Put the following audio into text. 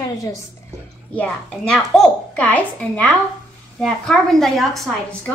Just, yeah, and now, oh, guys, and now that carbon dioxide is